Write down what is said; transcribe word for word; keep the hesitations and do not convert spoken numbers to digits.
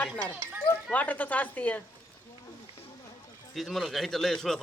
वाटणार वाटतच असते. तीच म्हणून का इथं लय सुळ.